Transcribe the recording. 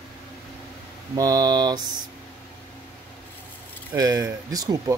Mas desculpa,